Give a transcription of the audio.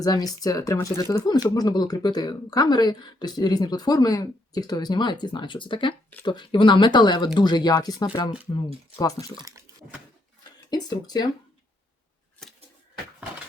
Замість тримача для телефону, щоб можна було кріпити камери, тобто різні платформи. Ті, хто знімає, ті знають, що це таке. І вона металева, дуже якісна, прям, ну, класна штука. Інструкція.